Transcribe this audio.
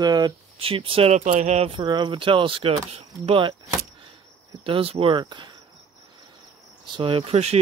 The cheap setup I have for the telescopes, but it does work. So I appreciate.